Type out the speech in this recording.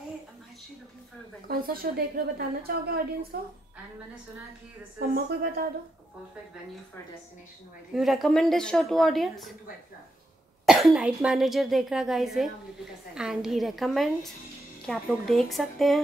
कौन सा शो देख रहे हो, बताना चाहोगे ऑडियंस को? एंड मैंने सुना कि this मम्मा को ही बता दो। Perfect venue for destination wedding. You recommend this show to audience? Night manager देख रहा गाइस ये and he recommends कि आप लोग देख सकते हैं।